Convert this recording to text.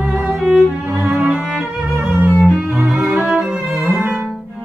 (no speech)